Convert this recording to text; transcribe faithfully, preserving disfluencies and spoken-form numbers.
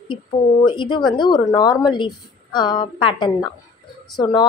இப்போது இது வந்து ஒரு normal leaf pattern தான். ஸோ.